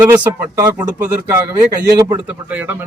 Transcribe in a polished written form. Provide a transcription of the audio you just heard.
இலவச பட்டா கொடுப்பதற்காகவே கையகப்படுத்தப்பட்ட இடம்.